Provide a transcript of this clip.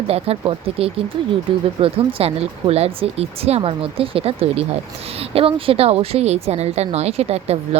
দেখার পর থেকেই কিন্তু ইউটিউবে প্রথম চ্যানেল খোলার যে ইচ্ছে আমার মধ্যে সেটা তৈরি হয়। এবং সেটা অবশ্যই এই চ্যানেলটা নয়, সেটা একটা ভ্লগ।